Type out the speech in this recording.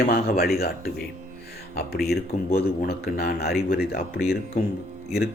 வழிகாட்டுவேன். அப்படி இருக்கும்போது உனக்கு நான் அறிவுரை அப்படி இருக்கும்.